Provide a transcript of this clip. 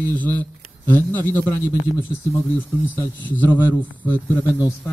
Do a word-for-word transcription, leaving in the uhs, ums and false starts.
Że na Winobranie będziemy wszyscy mogli już korzystać z rowerów, które będą stać.